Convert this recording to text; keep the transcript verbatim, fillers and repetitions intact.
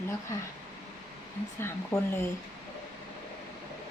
แล้วค่ะ ทั้งสามคนเลย